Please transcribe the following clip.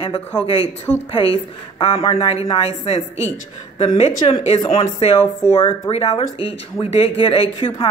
And the Colgate toothpaste are 99 cents each. The Mitchum is on sale for $3 each. We did get a coupon.